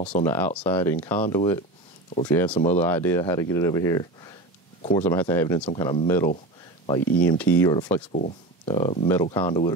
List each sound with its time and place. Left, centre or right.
0.1 s speech: centre